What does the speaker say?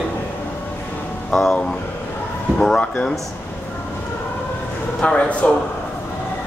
Moroccans. All right, so.